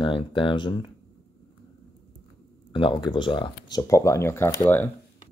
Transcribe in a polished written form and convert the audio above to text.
9,000, and that will give us R. So pop that in your calculator.